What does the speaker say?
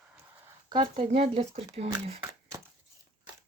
Карта дня для скорпіонів.